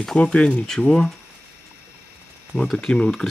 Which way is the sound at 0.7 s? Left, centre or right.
Centre.